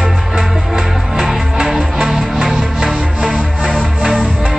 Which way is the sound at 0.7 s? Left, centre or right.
Centre.